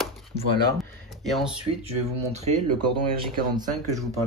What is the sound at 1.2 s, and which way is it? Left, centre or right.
Speech, centre.